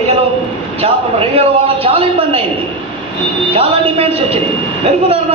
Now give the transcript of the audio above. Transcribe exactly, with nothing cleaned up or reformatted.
రొయ్యలు, చేపలు, రొయ్యల వాళ్ళ చాలా ఇబ్బంది అయింది, చాలా డిమాండ్స్ వచ్చింది. మెరుగు ధరలు.